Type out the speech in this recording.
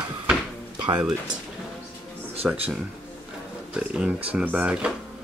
Pilot section. The inks in the bag.